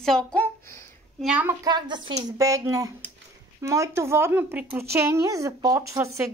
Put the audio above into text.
Високо. Няма как да се избегне. Моето водно приключение започва сега.